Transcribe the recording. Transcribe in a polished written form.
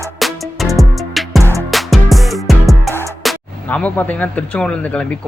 நாம் பார்த்தீங்கன்னா திருச்செங்கோடுலேருந்து கிளம்பி.